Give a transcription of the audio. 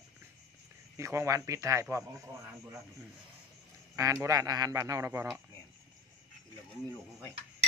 มีของหวานปิดท้ายพร้อม ของอาหารโบราณ อาหารโบราณ อาหารบ้านเฮาเนาะพ่อเนาะ แม่น กินแล้วบ่มีโรคมีภัย